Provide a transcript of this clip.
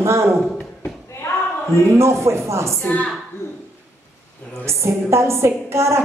Hermano, no fue fácil sentarse cara.